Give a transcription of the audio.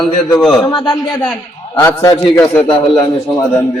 দিয়ে দেবো। সমাধান দিয়ে দেন। আচ্ছা ঠিক আছে, তাহলে আমি সমাধান দিয়ে।